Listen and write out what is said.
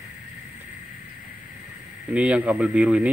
Ini yang kabel biru ini.